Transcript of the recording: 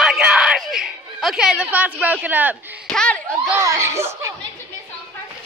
My gosh! Okay, the fight's broken up. Oh gosh.